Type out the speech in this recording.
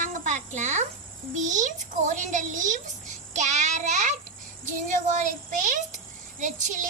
வாங்க பார்க்கலாம். Beans, coriander leaves, carrot, ginger garlic paste, red chilli.